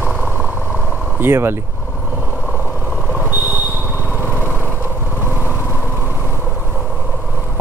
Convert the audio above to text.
ये वाली।